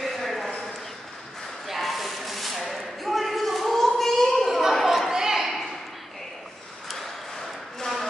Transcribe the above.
Yeah, so it turns tighter. You want me to do the whole thing? Do the whole thing. There you go. No.